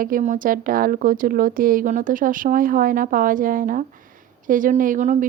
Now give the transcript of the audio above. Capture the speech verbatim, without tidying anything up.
মোচার ডাল, কচুর লতি এইগুলো তো সবসময় হয় না, পাওয়া যায় না, সেই জন্য এইগুলো।